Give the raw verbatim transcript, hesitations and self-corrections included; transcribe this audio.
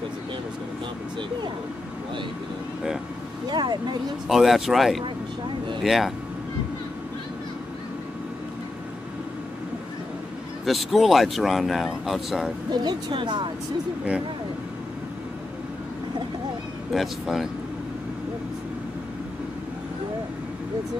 Because the camera's going to compensate for the light, you know. Yeah. Yeah, it made his Oh, that's right. Bright and shiny. Yeah. The school lights are on now outside. They did turn on. Susan was Yeah. right. That's funny. It's, yeah, it's.